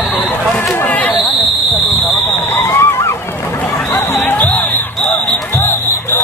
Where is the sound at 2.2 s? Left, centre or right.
Left.